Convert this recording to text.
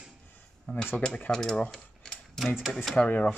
And this will get the carrier off. You need to get this carrier off.